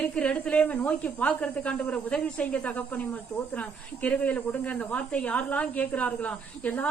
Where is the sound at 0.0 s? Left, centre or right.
Centre.